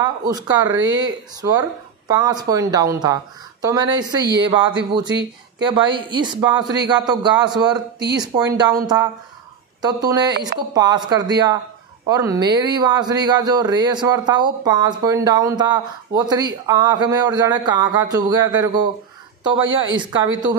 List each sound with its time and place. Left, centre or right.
0.0 s speech: centre